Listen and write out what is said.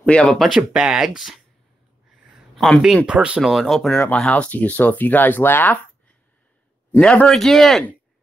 We have a bunch of bags. I'm being personal and opening up my house to you, so if you guys laugh, never again.